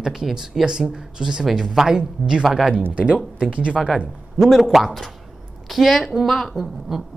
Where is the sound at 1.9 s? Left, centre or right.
Right.